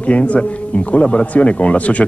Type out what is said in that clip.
Sapienza, in collaborazione con l'associazione.